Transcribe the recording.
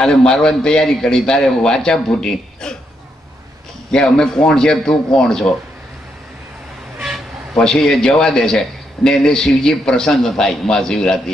તારે મારવાની તૈયારી કરી, તારે વાચા ફૂટી કે અમે કોણ છે, તું કોણ છો? પછી એ જવા દે છે ને એને શિવજી પ્રસન્ન થાય મહાશિવરાત્રિ.